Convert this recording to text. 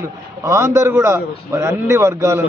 అందరూ కూడా మరి అన్ని వర్గాల.